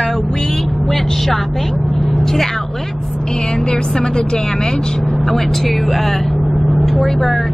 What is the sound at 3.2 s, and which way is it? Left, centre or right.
Speech, left.